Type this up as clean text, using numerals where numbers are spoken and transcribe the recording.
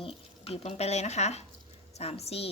บีบลงไปเลยนะคะ3ซี่